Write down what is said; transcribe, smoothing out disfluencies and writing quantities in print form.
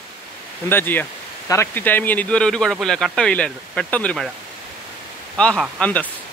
എന്താ ചെയ്യുക, കറക്റ്റ് ടൈമിങ്ങിന് ഇതുവരെ ഒരു കുഴപ്പമില്ല, കട്ട വെയിലായിരുന്നു, പെട്ടെന്നൊരു മഴ. ആഹാ അന്തസ്.